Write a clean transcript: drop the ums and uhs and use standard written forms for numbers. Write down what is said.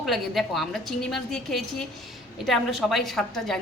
লাগে। দেখো আমরা চিংড়ি মাছ দিয়ে খেয়েছি, এটা আমরা সবাই স্বাদটা জানি।